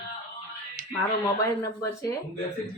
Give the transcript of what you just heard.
મારો mobile number છે.